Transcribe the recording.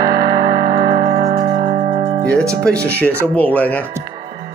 Yeah, it's a piece of shit, it's a wall hanger.